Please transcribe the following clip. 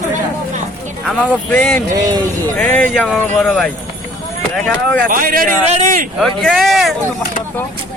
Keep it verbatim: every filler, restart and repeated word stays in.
আমাকে ফ্রেন্ড, এই যে আমাকে বড় ভাই, দেখাও। ভাই, রেডি রেডি। ওকে।